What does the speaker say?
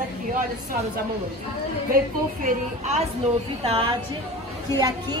Aqui, olha só, meus amores. Vem conferir as novidades que aqui.